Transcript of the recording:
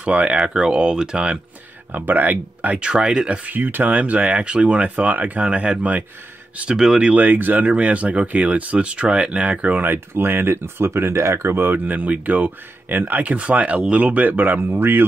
Fly acro all the time. But I tried it a few times. I actually, when I thought I kind of had my stability legs under me, I was like, okay, let's try it in acro, and I'd land it and flip it into acro mode, and then we'd go. And I can fly a little bit, but I'm really,